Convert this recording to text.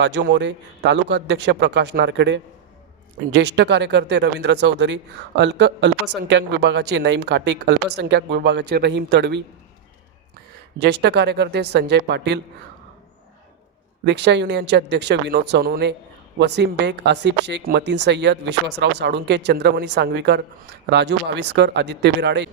राजू मोरे, तालुका अध्यक्ष प्रकाश नारखेडे, ज्येष्ठ कार्यकर्ते रवींद्र चौधरी, अल्पसंख्याक विभागाचे नईम खाटीक, अल्पसंख्याक विभागाचे रहीम तडवी, ज्येष्ठ कार्यकर्ते संजय पाटील, रिक्षा युनियनचे अध्यक्ष विनोद सोनवणे, वसीम बेग, आसिफ शेख, मतीन सय्यद, विश्वासराव साळुंके, चंद्रमणी सांगवीकर, राजू बाविस्कर, आदित्य बिराडे.